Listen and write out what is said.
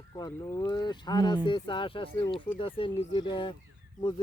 কোন ও সার আছে, চাষ আছে, ওষুধ আছে, নিজেরা।